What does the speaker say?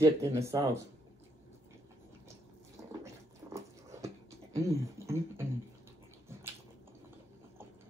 Dipped in the sauce.